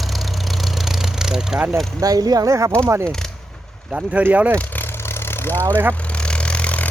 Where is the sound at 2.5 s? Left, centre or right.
Right.